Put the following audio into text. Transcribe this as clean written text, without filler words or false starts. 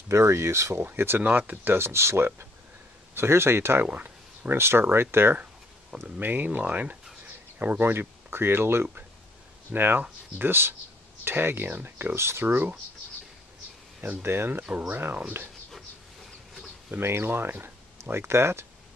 Very useful. It's a knot that doesn't slip. So here's how you tie one. We're going to start right there on the main line, and we're going to create a loop. Now this tag end goes through and then around the main line like that.